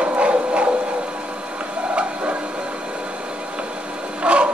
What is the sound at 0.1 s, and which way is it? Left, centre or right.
Printer, right.